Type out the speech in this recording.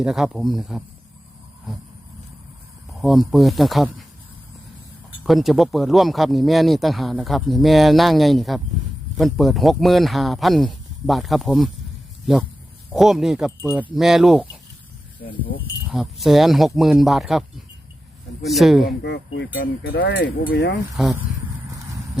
นะครับ ผมนะครับ ครับ พร้อมเปิดนะครับ เพิ่นจะบ่เปิดร่วมครับนี่แม่นี่ตั้งหากนะครับ นี่แม่นางไงนี่ครับ เพิ่นเปิด65,000 บาทครับผม แล้วโคมนี่ก็เปิดแม่ลูก 160,000 ครับ160,000 บาทครับ คันเพิ่นอยากรวมก็คุยกันก็ได้บ่เป็นหยัง ครับ